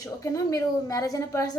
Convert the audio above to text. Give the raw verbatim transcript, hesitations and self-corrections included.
ఓకేనా? మీరు మ్యారేజ్ అయిన పర్సన్.